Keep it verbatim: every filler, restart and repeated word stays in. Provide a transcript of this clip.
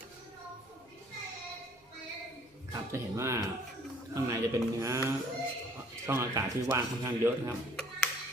ครับจะเห็นว่า ข้างในจะเป็นเนื้อ ช่องอากาศที่ว่างค่อนข้างเยอะนะครับ